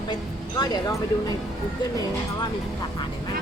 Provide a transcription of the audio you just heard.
ไปก็เดี๋ยวลองไปดูใน Google เองนะคะว่ามีสาขาไหนบ้าง.